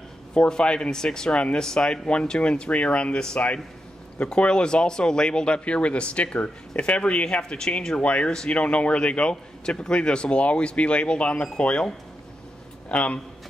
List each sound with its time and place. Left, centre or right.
0.3 s a man's voice: centre
8.0 s a man's voice: left